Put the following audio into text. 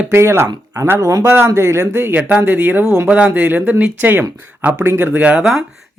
பெய்யலாம். ஆனால் 9ஆம் தேதியிலேருந்து 8ஆம் தேதி இரவு 9ஆம் தேதியிலேருந்து நிச்சயம் அப்படிங்கிறதுக்காக தான்.